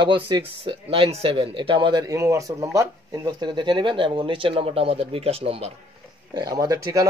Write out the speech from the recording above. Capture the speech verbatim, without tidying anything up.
Double six nine seven, এটা আমাদের imo WhatsApp number, inbox থেকে দেখে নেবেন। এবং নিচের নম্বরটা আমাদের বিকাশ নম্বর। আমাদের ঠিকানা।